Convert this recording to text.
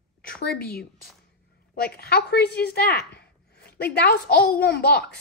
Tribute. Like, how crazy is that? Like, that was all one box.